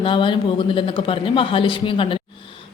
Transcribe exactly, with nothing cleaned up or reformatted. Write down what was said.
നന്നാവാനും പോകുന്നില്ലെന്നൊക്കെ പറഞ്ഞ് മഹാലക്ഷ്മിയും കണ്ണനും.